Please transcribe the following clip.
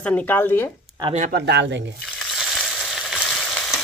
निकाल दिए, अब यहाँ पर डाल देंगे।